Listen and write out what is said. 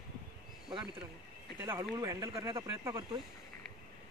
बघा मित्रांनो, मी त्याला हळूहळू हँडल करण्याचा प्रयत्न करतोय.